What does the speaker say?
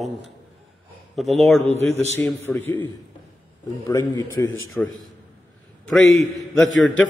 That the Lord will do the same for you and bring you to his truth. Pray that your